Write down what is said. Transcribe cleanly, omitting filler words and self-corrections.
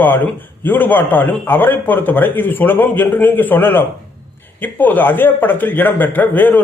ஈடுபாட்டாலும் அவரை பொறுத்தவரை இது சுலபம் என்று நீங்க சொல்லலாம். இப்போது அதே படத்தில் இடம்பெற்ற வேறொரு